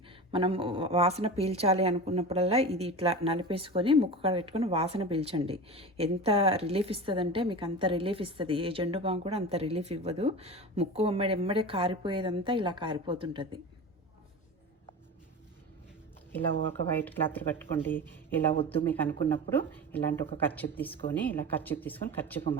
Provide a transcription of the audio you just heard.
మనం వాసన పీల్చాలి అనుకున్నప్పుడల్లా ఇది ఇట్లా నలిపేసుకొని ముక్కు కాడ పెట్టుకొని వాసన పీల్చండి. ఎంత రిలీఫ్ ఇస్తుందంటే మీకు అంత రిలీఫ్ ఇస్తుంది. ఏ జెండు బామ్ కూడా అంత రిలీఫ్ ఇవ్వదు. ముక్కు ఎమ్మడే కారిపోయేదంతా ఇలా కారిపోతుంటుంది. ఇలా ఒక వైట్ క్లాత్ కట్టుకోండి. ఇలా వద్దు మీకు అనుకున్నప్పుడు ఇలాంటి ఒక కర్చీఫ్ తీసుకొని, ఇలా కర్చీఫ్ తీసుకొని కర్చీఫ్.